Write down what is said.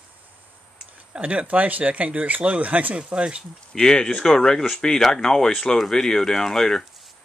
I do it fast. I can't do it slow. I can do it fast. Yeah, just go at regular speed. I can always slow the video down later.